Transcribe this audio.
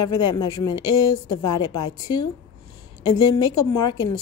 Whatever that measurement is, divide it by 2, and then make a mark in the